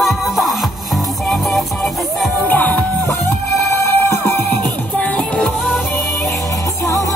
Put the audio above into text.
와봐. 짜릿한 순간 이 떨림.